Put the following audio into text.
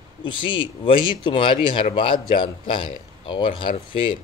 वही तुम्हारी हर बात जानता है और हर फ़ेल।